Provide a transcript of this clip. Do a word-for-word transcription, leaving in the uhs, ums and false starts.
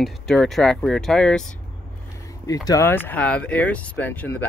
DuraTrac rear tires. It does have air suspension in the back.